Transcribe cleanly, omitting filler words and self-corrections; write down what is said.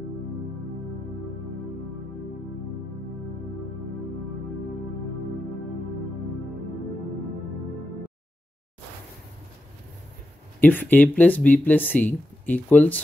If A plus B plus C equals